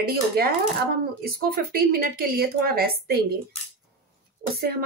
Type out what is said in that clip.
Ready हो गया है। अब हम इसको 15 मिनट के लिए थोड़ा रेस्ट देंगे, उससे हम।